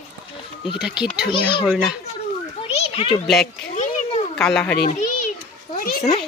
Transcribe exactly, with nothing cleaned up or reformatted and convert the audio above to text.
এইকেইটা কি ধুনীয়া হৰিণা। সেইটো ব্লেক কালা হৰিণ আছেনে?